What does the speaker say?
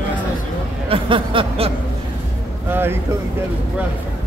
He couldn't get his breath.